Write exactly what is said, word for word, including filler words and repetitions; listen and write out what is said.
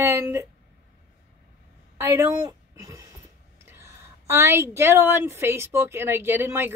And I don't, I get on Facebook and I get in my